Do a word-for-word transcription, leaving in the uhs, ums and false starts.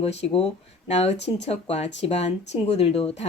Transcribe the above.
것이고 나의 친척과 집안 친구들도 다.